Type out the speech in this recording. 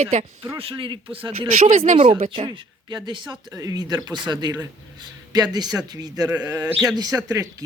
Прошлий рік посадили. Що ви з ним робите? 50, Чуєш? 50 відер посадили. 50 відер, 50 рядків.